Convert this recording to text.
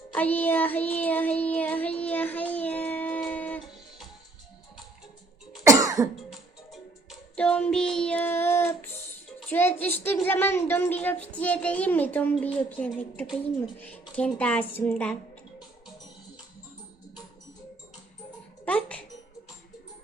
Hayır, hayır, hayır, hayır, hayır. Dombi yops. Şuraya düştüğüm zaman dombi yops diye değil mi? Dombi yops evet yapayım mı? Kendi ağzımdan. Bak.